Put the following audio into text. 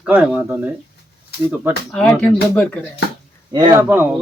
કઈ વાંધો નહીં, એ તો આ કેમ જબર કરે. એમ. પણ.